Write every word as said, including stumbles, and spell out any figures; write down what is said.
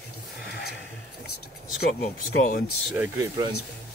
Scot- well, Scotland, uh, Great Britain.